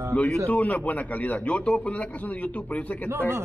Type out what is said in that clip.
Los YouTube no es buena calidad. Yo te voy a poner una canción de YouTube, pero yo sé que está